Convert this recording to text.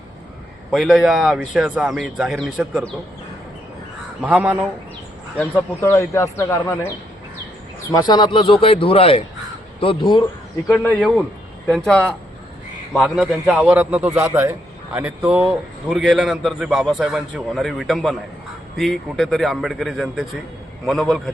पहिलं या विषयाचा आम्ही जाहीर निषेध करतो. महामानव यांचा पुतळा इथे असल्या कारणाने स्मशानातला जो काही धूर आहे तो धूर इकडनं येऊन त्यांच्या मागणं, त्यांच्या आवारातनं तो जात आहे आणि तो धूर गेल्यानंतर जी बाबासाहेबांची होणारी विटंबना आहे ती कुठेतरी आंबेडकरी जनतेची मनोबल.